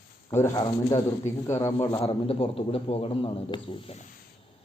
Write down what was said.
അവർ ഹറമിന്റെ അതിർത്തിക്ക് കയറാൻ പാടില്ല, ഹറമിന്റെ പുറത്തു കൂടെ പോകണം എന്നാണ് അതിന്റെ സൂചന.